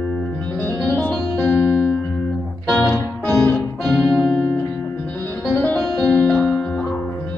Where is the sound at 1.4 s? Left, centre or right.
Left.